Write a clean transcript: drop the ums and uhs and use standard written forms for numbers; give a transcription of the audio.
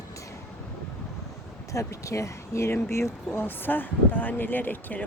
Tabii ki yerim büyük olsa daha neler ekerim.